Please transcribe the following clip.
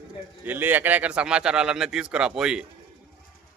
వెళ్ళి ఎక్కడెక్కడ సమాచారాలన్నీ తీసుకురా పోయి.